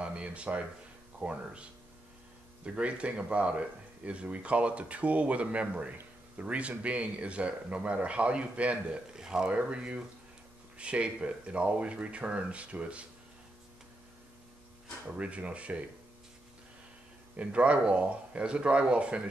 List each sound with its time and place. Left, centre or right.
0.0 s speech: centre
15.1 s speech: right
17.4 s speech: right